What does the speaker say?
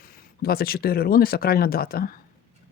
24 руни, сакральна дата.